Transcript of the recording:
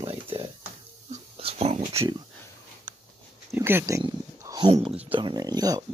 Like that. What's wrong with you? You got them homeless down there. You got.